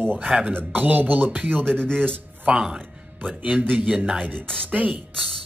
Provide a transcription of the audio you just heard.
Having a global appeal that it is, fine. But in the United States,